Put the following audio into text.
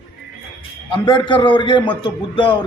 ಅಂಬೇಡ್ಕರ್ ಅವರಿಗೆ ಮತ್ತು ಬುದ್ಧ.